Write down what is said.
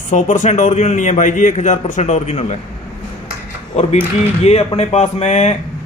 100% original नहीं है भाई जी, 1000% ओरिजिनल है। और वीर जी ये अपने पास में।